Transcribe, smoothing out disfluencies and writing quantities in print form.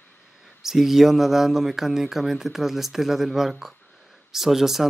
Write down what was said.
Siguió nadando mecánicamente tras la estela del barco, sollozando.